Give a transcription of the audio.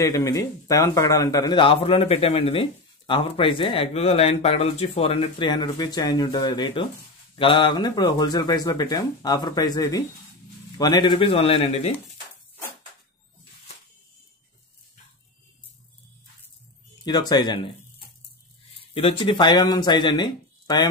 Item ఇది Taiwan పగడాలు అంటారండి. ఇది ఆఫర్లోనే పెట్టామండి. ఇది ఆఫర్ ప్రైసే. యాక్చువల్గా లైన్ పగడాలు వచ్చి 400 300 రూపీస్ చేంజ్ ఉంటుంది రేటు. అలా కాకుండా ఇప్పుడు హోల్సేల్ ప్రైస్లో పెట్టాం. ఆఫర్ ప్రైస్ ఇది 180 rupees one line అండి. ఇది ఒక సైజ్ అండి. ఇది వచ్చి 5 mm సైజ్ అండి. 5